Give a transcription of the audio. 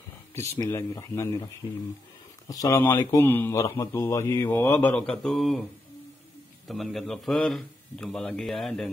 Bismillahirrahmanirrahim. Assalamualaikum warahmatullahi wabarakatuh. Teman Cat Lover, jumpa lagi ya.